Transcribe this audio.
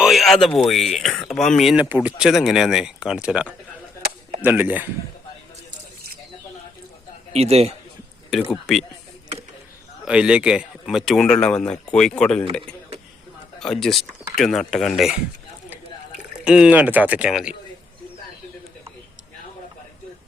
അത് പോയി. അപ്പോൾ ആ മീനിനെ പിടിച്ചത് എങ്ങനെയാന്നേ കാണിച്ചുതരാം. ഇതുണ്ടല്ലേ, ഇത് ഒരു കുപ്പി, അതിലേക്ക് നമ്മ ചൂണ്ടുള്ള വന്ന കോഴിക്കോടലുണ്ട്. അത് ജസ്റ്റ് ഒന്ന് അട്ട കണ്ടേ ഇങ്ങോട്ട് താത്തിച്ചാൽ മതി.